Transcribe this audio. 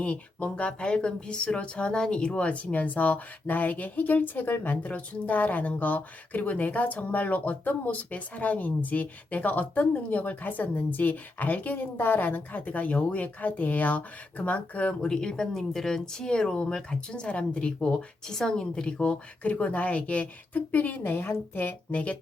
뭔가 밝은 빛으로 전환이 이루어지면서 나에게 해결책을 만들어 준다라는 거, 그리고 내가 정말로 어떤 모습의 사람인지, 내가 어떤 능력을 가졌는지 알게 된다라는 카드가 여우의 카드예요. 그만큼 우리 1번님들은 지혜로움을 갖춘 사람들이고 지성인들이고, 그리고 나에게 특별히 내게.